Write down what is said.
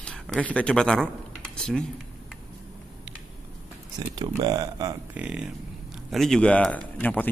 Oke, kita coba taruh sini. Saya coba, oke. Tadi juga nyopotin.